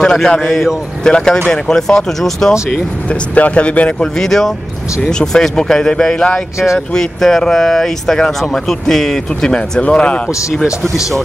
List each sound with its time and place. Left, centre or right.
0.0 s speech: centre
3.1 s speech: left
4.2 s speech: centre